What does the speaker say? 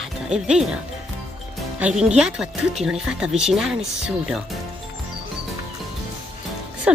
È vero. Hai ringhiato a tutti, non hai fatto avvicinare nessuno. Sono